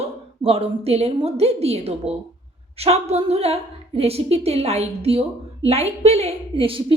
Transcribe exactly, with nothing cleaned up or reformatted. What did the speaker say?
গরম তেলের মধ্যে দিয়ে দেবো। সব বন্ধুরা রেসিপিতে লাইক দিও, লাইক পেলে রেসিপি।